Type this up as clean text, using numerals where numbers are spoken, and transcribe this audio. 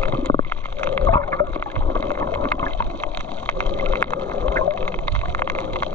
(no speech)